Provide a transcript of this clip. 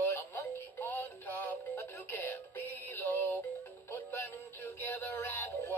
A monkey on top, a toucan below. Put them together and what?